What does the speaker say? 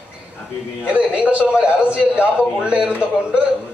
இது நீங்கள் சொன்ன மாதிரி அரசியல் யாப்புக்கு உள்ளே இருந்து கொண்டு.